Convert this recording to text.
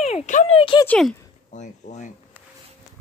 Come to the kitchen. Oink, oink.